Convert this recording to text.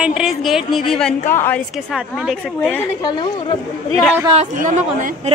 Entrance gate निधि one का, और इसके साथ में देख सकते हैं।